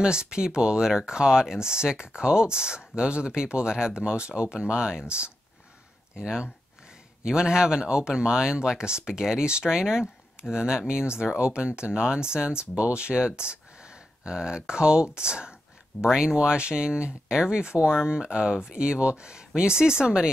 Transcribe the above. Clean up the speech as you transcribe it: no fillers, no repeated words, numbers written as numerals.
Dumbest people that are caught in sick cults, those are the people that had the most open minds. You know? You want to have an open mind like a spaghetti strainer? And then that means they're open to nonsense, bullshit, cult, brainwashing, every form of evil. When you see somebody